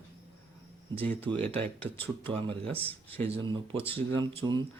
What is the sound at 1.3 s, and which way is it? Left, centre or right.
Speech, right.